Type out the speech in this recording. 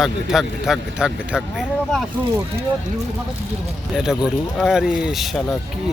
থাকবে থাকবে থাকবে থাকবে থাকবে। এটা গরু। আরে শালা কি।